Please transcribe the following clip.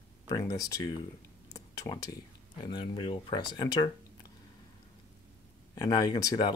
Bring this to 20, and then we will press enter. And now you can see that